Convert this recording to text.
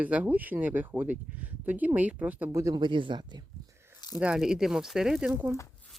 Загущений виходить, тоді ми їх просто будемо вирізати. Далі йдемо всерединку.